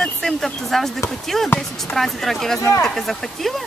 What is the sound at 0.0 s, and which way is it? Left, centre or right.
Speech, centre.